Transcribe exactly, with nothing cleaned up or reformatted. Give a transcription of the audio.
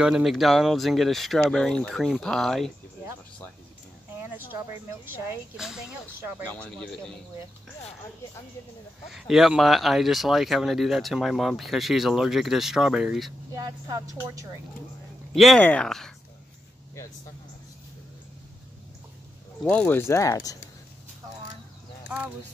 Go to McDonald's and get a strawberry and cream pie. Yep. Give it as much slack as you can. And a strawberry milkshake and anything else strawberry you want to I wanted to give it any- kill me with. Yeah, I'm, get, I'm giving it a fuck. Yep, my I just like having to do that to my mom because she's allergic to strawberries. Yeah, it's called torturing. Yeah! Yeah, it's stuck on that. What was that? Corn. I was.